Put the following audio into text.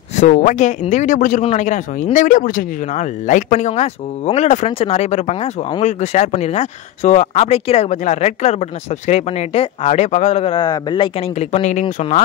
So okay, இந்த video பிடிச்சிருக்குன்னு நினைக்கிறேன். ஸோ இந்த வீடியோ பிடிச்சிருந்துச்சுன்னா லைக் பண்ணிக்கோங்க. ஸோ உங்களோட ஃப்ரெண்ட்ஸ் நிறைய பேர் இருப்பாங்க, ஸோ அவங்களுக்கு ஷேர் பண்ணிடுங்க. ஸோ அப்படியே கீழே பார்த்தீங்களா ரெட் கலர் பட்டனை சப்ஸ்கிரைப் பண்ணிவிட்டு அப்படியே பக்கத்தில் இருக்கிற பெல் ஐக்கனையும் கிளிக் பண்ணிக்கிட்டீங்கன்னு சொன்னால்.